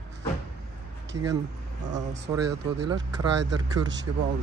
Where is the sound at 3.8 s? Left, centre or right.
Right.